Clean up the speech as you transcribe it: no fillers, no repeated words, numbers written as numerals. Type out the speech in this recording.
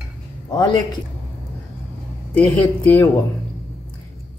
Olha aqui. Derreteu, ó.